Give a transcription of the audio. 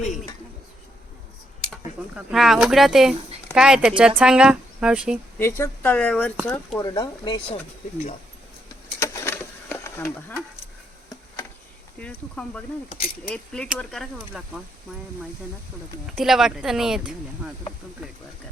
हा, उघडा ते. काय त्याच्यात सांगा मावशी. त्याच्यात तव्यावरचं कोरडं बेसन पिठलं. थांबा हा. तिळे तू खाऊन बघणार आहे का पिठलं? ए, प्लेटवर करा का बाबा? माझ्या ना थोडं तिला वाटतं नाही येत. हा, तुम्ही पण प्लेटवर करा.